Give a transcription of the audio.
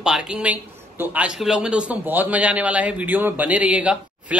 Parking में। तो आज के व्लॉग में दोस्तों बहुत मजा आने वाला है, वीडियो में बने रहिएगा।